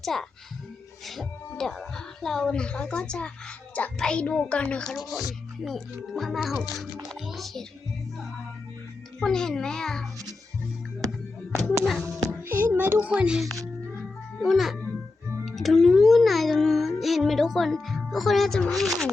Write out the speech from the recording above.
จะ เดี๋ยวเรานะคะก็จะไปดูกันนะคะทุกคนนี่มาของ ทุกคนเห็นไหมอ่ะ นู่นอ่ะเห็นไหมทุกคนเห็น นู่นอ่ะ ตรงนู้นน่ะตรงนู้นเห็นไหมทุกคนทุกคนน่าจะมองเห็น